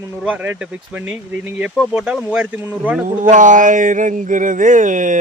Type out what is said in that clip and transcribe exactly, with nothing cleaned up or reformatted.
முந்நூறுரூவா ரேட்டை ஃபிக்ஸ் பண்ணி இது நீங்கள் எப்போ போட்டாலும் மூவாயிரத்தி முந்நூறுரூவான்னு. மூவாயிரங்கிறது.